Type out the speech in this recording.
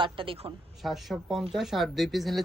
কালারটা দেখুন। 750, আর দুই পিস নিলে।